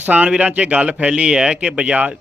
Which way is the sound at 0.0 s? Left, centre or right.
Right.